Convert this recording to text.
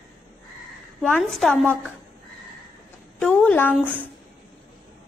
1 stomach, 2 lungs.